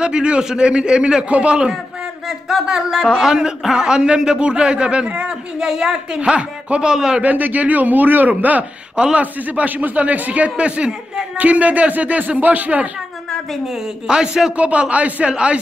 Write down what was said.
Biliyorsun Emine Kobal'ın. Koballar. Annem de buradaydı ben. Tarafına yakın. Ha, Koballar, ben de geliyorum, uğruyorum da. Allah sizi başımızdan eksik etmesin. Kim ne derse desin, boş ver. Ananın adı neydi? Aysel Kobal, Aysel.